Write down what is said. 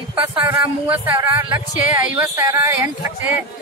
20,000, 30,000, lakh, 50,000, 8 lakh.